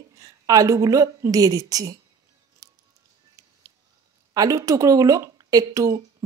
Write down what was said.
আলুগুলো দিয়ে দিচ্ছি। আলুর টুকরোগুলো একটু।